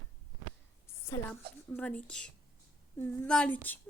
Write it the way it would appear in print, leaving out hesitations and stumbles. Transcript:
Selam. Nanik. Nanik.